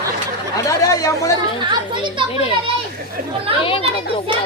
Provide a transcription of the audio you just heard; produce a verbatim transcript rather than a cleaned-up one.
அடாடா, என் முன்னாடி. நான் சொல்லி தப்பு இல்ல டேய். உன் கூட.